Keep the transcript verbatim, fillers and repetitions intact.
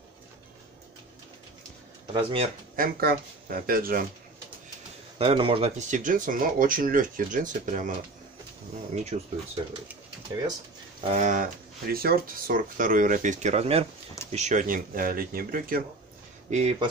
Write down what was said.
Размер М, опять же, наверное, можно отнести к джинсам, но очень легкие джинсы, прямо, ну, не чувствуется вес. Resort, сорок второй европейский размер, еще одни летние брюки. И